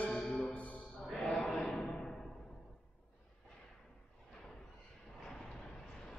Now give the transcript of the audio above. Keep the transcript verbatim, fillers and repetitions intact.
Siglos. Amén.